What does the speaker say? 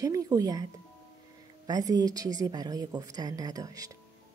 چه می‌گوید؟ وزیر چیزی برای گفتن نداشت.